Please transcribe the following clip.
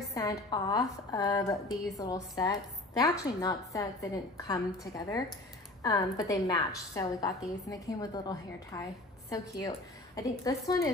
Off of these little sets. They're actually not sets, they didn't come together, but they matched. So we got these and they came with a little hair tie. So cute. I think this one is